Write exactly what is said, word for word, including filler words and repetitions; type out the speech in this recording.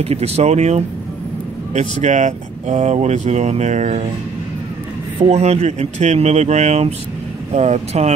Look at the sodium. It's got, uh, what is it on there? four hundred and ten milligrams uh, times.